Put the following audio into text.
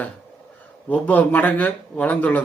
9 மடங்கு வளர்ந்துள்ளது.